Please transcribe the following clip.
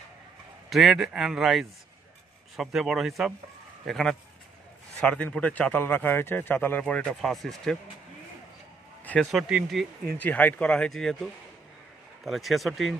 Trade and rise সবথেকে বড় হিসাব। এখানে 3.5 ফুটের চাতাল রাখা হয়েছে, চাতালের পর এটা ফার্স্ট স্টেপ। 66 ইঞ্চি হাইট করা হয়েছে যেহেতু, তাহলে 66 ইঞ্চি।